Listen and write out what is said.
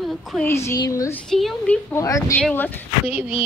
Crazy museum before there was crazy.